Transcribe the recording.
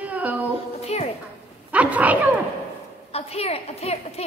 A parrot. A tiger. A parrot, a parrot, a parrot.